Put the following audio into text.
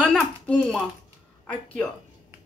Ana Puma. Aqui, ó.